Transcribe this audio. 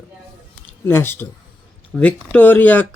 Next Victoria.